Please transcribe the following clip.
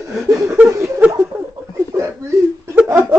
I can't breathe.